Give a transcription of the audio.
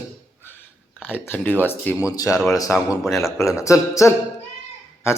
काय थंडी वाजते, मग चार वेळा सांगून पण याला कळना. चल चल. हा.